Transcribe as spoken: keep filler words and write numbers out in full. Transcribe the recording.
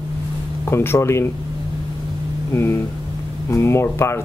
Controlling mm, more part.